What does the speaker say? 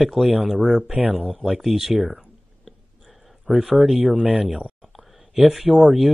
Typically on the rear panel, like these here. Refer to your manual. If you're